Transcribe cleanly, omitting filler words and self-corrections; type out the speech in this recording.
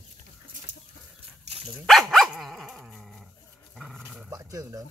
បាក់ជើងដឹង។